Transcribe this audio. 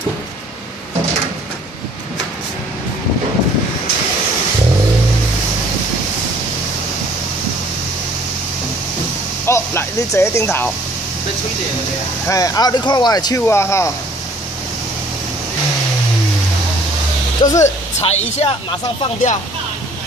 哦，来，你坐在顶头。要吹者。嘿，啊，你看我的手啊，哈，就是踩一下，马上放掉。